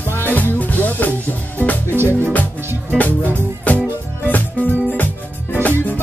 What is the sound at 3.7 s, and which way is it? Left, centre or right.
Music, left.